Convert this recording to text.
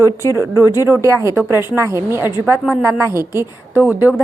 रोजीरोटी आहे, तो प्रश्न आहे. मी अजिबात म्हणणार नाही की तो उद्योगधंदा.